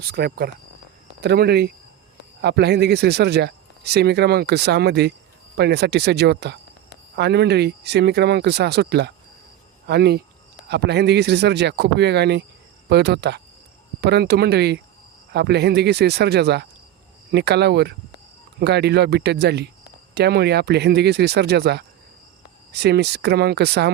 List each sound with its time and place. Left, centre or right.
0.0 s speech: right